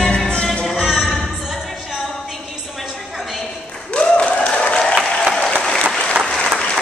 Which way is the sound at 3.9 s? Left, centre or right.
Left.